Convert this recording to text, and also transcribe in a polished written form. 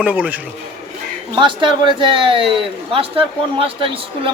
বলেছিল? মাস্টার বলেছে, মাস্টার কোন মাস্টার স্কুলে।